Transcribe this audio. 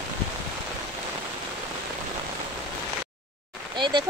এই দেখো।